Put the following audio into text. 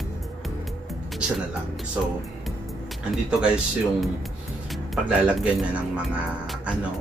Isa na lang. So, andito guys yung paglalagyan niya ng mga ano.